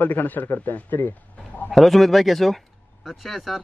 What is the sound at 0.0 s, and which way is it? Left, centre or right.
A man's voice, left.